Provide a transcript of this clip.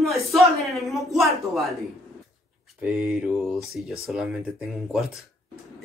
Desorden en el mismo cuarto, vale. Pero si yo solamente tengo un cuarto.